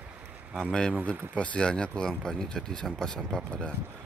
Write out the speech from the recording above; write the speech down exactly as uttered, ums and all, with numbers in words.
Ramai, mungkin kebersihannya kurang banyak, jadi sampah-sampah pada.